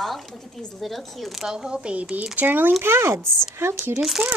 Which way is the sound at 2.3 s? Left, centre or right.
Right.